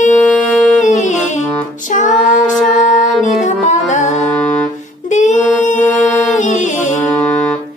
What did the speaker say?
সা সা নি ধা পা গা দে।